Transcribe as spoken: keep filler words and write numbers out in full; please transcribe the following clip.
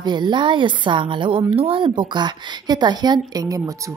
Vel laia sang alo awm nual bawk a, hetah hian eng emaw chu.